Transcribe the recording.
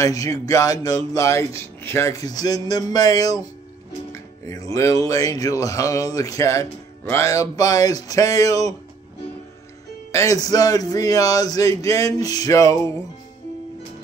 As you got the lights, check is in the mail. A little angel hung the cat right up by his tail. And third fiance didn't show.